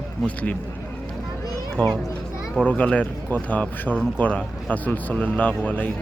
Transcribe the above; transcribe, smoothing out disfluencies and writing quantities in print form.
মুসলিম। খ. পরকালের কথা স্মরণ করা। রাসূল সাল্লাল্লাহু আলাইহি।